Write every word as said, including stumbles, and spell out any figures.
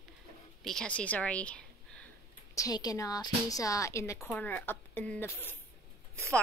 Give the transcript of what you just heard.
Because he's already taken off. He's uh, in the corner up in the far.